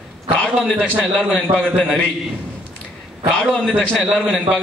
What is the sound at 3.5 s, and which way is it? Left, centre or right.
Speech, centre.